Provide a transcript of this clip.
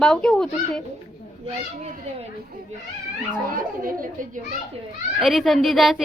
બાવ કેવું હતું છે? અરીસન દીધા છે.